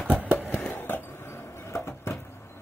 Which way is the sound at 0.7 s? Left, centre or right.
Left.